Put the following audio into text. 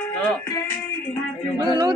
No. No, no.